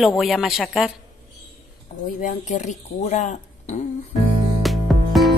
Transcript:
Lo voy a machacar. Uy, vean qué ricura.